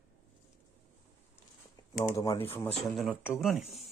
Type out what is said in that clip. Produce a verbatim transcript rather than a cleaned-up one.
Vamos a tomar la información de nuestro Chrony.